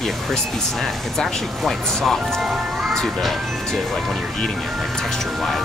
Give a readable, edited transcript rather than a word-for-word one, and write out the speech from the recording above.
Be a crispy snack. It's actually quite soft to like when you're eating it, like texture-wise.